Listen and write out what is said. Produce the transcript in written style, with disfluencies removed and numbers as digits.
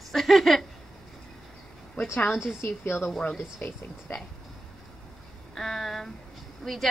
What challenges do you feel the world is facing today? We